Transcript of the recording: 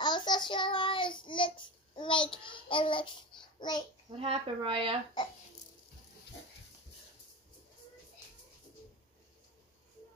Elsa shirt on. It looks like. What happened, Raya?